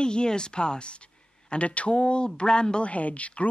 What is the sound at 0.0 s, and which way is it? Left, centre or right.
Speech, left.